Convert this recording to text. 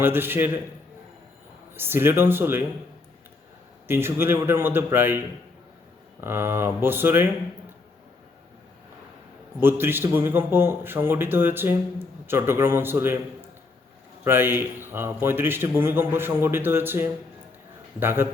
বাংলাদেশের সিলেট অঞ্চলে 300 কিলোমিটার মধ্যে প্রায় বছরে 32টি ভূমিকম্প সংঘটিত হয়েছে। চট্টগ্রাম অঞ্চলে প্রায় 35টি ভূমিকম্প সংঘটিত হয়েছে। ঢাকা।